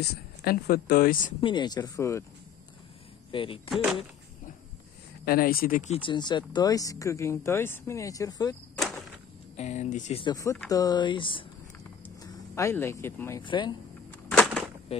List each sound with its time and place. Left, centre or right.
0.0 s speech: left
1.4 s speech: centre
3.3 s speech: left
3.7 s speech: centre
5.2 s speech: left; by 8.5 s centre
8.7 s cricket: centre
9.6 s speech: left
14.3 s a sound: centre
14.9 s speech: left